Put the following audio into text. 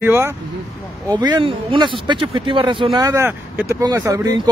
O bien una sospecha objetiva razonada, que te pongas al brinco.